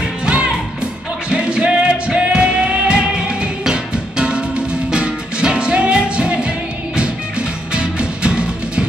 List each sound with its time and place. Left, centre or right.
1.3 s music: right
7.7 s music: centre